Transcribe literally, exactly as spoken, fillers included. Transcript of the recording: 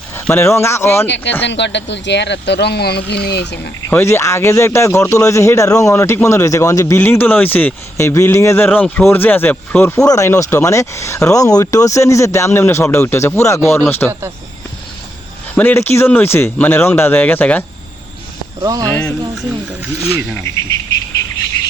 মানে রং আ- অন একটা দিন ঘরটা তুলছে, আর তো রং অন্য কিনে হয়েছে না। ওই যে আগে যে একটা ঘর তোলা হয়েছে সেটার রং অন ঠিক মতো রয়েছে, কারণ যে বিল্ডিং তোলা হয়েছে এই বিল্ডিং এর যে রং ফ্লোর যে আছে ফ্লোর পুরোটাই নষ্ট, মানে রং উঠতে হচ্ছে নিচে এমনি এমনি সবটা উঠতে হচ্ছে, পুরা ঘর নষ্ট। মানে এটা কি জন্য হয়েছে, মানে রংটা যায় গেছে গা? রং হয়েছে। ইয়ে হয়েছে না।